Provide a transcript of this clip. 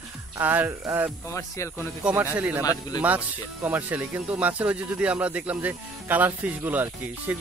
আর commercial কোনো কিছু commercially না, বাট মাছ কমার্শিয়ালি। কিন্তু মাছের ওই যে যদি আমরা দেখলাম যে কালার ফিশগুলো আর কি, সেগুলো।